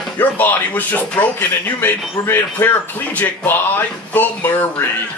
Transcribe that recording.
Your body was just broken and you were made a paraplegic by the Murray.